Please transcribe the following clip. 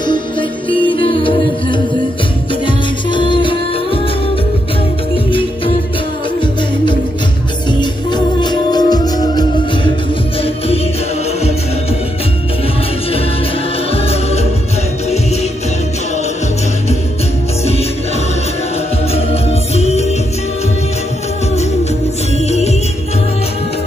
Raghupati Raghav Raja Ram, पतित पावन सीताराम।